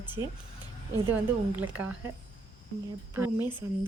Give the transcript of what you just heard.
இது வந்து உங்களுக்காக. நீங்கள் எப்போவுமே.